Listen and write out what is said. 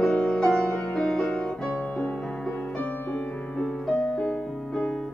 (no speech)